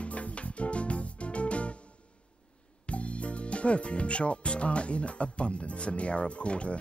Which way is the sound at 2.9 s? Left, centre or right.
Left.